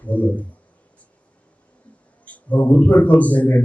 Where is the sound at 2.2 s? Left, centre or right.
Left.